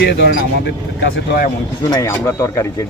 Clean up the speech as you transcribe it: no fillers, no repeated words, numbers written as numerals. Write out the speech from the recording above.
ধরেন আমাদের কাছে তো এমন কিছু নাই, আমরা তরকারি।